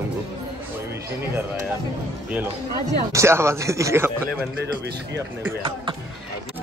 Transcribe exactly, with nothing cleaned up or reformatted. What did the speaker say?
कोई विश ही नहीं कर रहा यार। ये लो। क्या बात है जी, क्या पहले बंदे जो विश की अपने को यार।